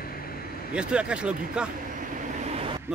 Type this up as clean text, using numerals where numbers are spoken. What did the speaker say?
Jest tu jakaś logika? No.